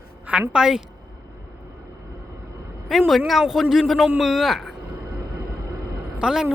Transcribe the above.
หันไป แม่งเหมือนเงาคนยืนพนมมืออะ ตอนแรก